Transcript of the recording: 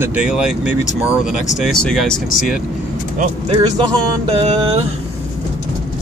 The daylight, maybe tomorrow or the next day, so you guys can see it. Oh, there's the Honda.